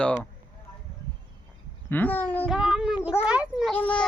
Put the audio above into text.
जावं? हं? गावामध्ये काहीच नसतं.